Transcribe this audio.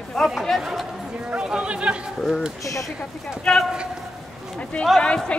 Up. Perch. Pick up, pick up, pick up. I think, guys, take.